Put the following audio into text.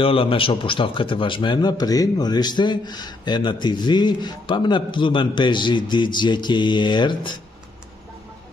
Όλα μέσα όπως τα έχω κατεβασμένα πριν, ορίστε, ένα TV. Πάμε να δούμε αν παίζει η DJ και η ERT.